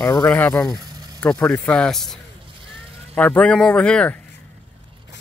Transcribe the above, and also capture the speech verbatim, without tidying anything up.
All right, we're gonna have them go pretty fast. All right, bring them over here.